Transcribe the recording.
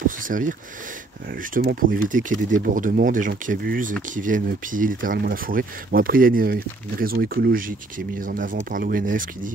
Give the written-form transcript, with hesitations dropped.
Pour se servir, justement pour éviter qu'il y ait des débordements, des gens qui abusent, qui viennent piller littéralement la forêt. Bon, après, il y a une raison écologique qui est mise en avant par l'ONF qui dit